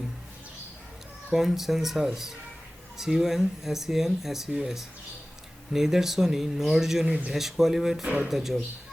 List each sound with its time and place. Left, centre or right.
1.3 s speech: centre
7.1 s speech: centre
7.3 s speech: centre